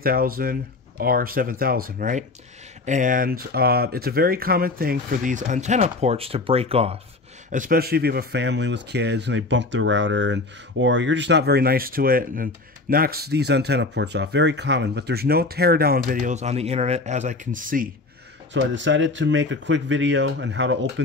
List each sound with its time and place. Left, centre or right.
0.0 s speech: right
7.5 s speech: right
18.5 s speech: right